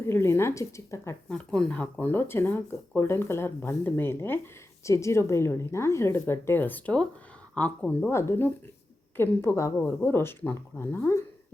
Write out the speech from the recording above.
ಈರುಳ್ಳಿನ ಚಿಕ್ಕ ಚಿಕ್ಕದಾಗಿ ಕಟ್ ಮಾಡ್ಕೊಂಡು ಹಾಕ್ಕೊಂಡು ಚೆನ್ನಾಗಿ ಗೋಲ್ಡನ್ ಕಲರ್ ಬಂದ ಮೇಲೆ ಜಜ್ಜಿರೋ ಬೆಳ್ಳುಳ್ಳಿನ 2 ಗಡ್ಡೆಯಷ್ಟು ಹಾಕ್ಕೊಂಡು ಅದನ್ನು ಕೆಂಪಗಾಗೋವರೆಗೂ ರೋಸ್ಟ್ ಮಾಡ್ಕೊಳ್ಳೋಣ.